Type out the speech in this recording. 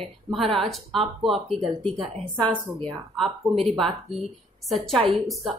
महाराज, आपको आपकी गलती का एहसास हो गया, आपको मेरी बात की सच्चाई, उसका